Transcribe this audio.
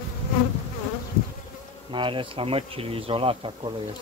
Mai ales la mărcile izolate acolo este.